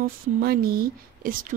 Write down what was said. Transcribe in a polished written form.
Of money is to